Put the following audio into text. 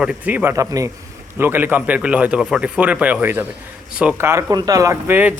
43, but আপনি locally compare করলে হয়তো বা 44-এর পায়ে হয়ে যাবে। সো কার কোনটা লাগবে?